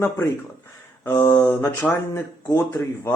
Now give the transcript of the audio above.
Наприклад, начальник, котрий